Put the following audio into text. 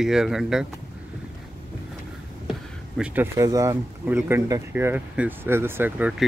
Here conduct. Mr. Faizan will conduct here as a secretary.